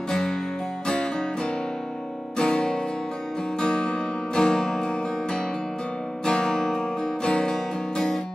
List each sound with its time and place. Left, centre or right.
0.1 s music: centre